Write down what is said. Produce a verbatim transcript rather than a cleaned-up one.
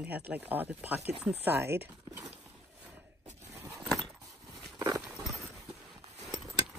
It has like all the pockets inside.